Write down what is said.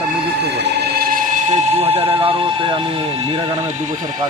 নিযুক্ত করে। সেই 2011-তে আমি মীরাগ্রামে 2 বছর কাজ।